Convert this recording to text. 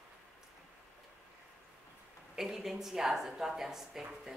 Evidențiază toate aspectele.